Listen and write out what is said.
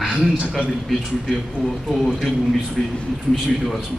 많은 작가들이 배출되었고 또 대구 미술의 중심이 되어왔습니다.